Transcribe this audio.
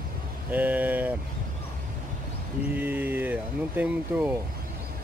E não tem muito.